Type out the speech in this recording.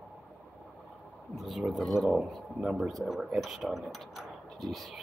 Those were the little numbers that were etched on it. Did you